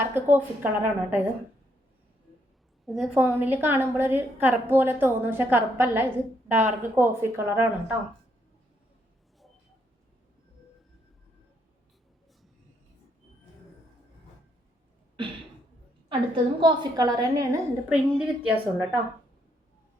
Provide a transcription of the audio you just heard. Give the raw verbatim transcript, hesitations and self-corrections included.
Dark coffee കളറാണ് കേട്ടോ ഇത്. ഇത് ഫോണിൽ കാണുമ്പോഴൊരു കറുപ്പ് പോലെ തോന്നും, പക്ഷെ കറുപ്പല്ല, ഇത് ഡാർക്ക് കോഫി കളറാണ് കേട്ടോ. അടുത്തതും കോഫി കളർ തന്നെയാണ്. ഇതിന്റെ പ്രിന്റ് വ്യത്യാസമുണ്ട് കേട്ടോ.